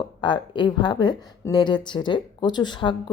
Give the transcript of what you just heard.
আর এইভাবে নেড়ে চেড়ে কচু শাকগুলো।